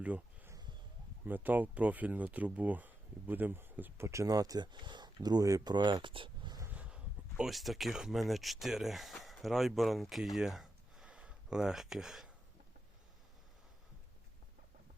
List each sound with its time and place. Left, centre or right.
1.2 s speech: right
4.0 s speech: right
5.6 s speech: right
6.7 s a sound: centre
7.5 s speech: centre
10.3 s a sound: centre